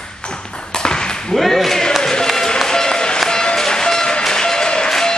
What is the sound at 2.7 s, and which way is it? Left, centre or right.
Applause, left.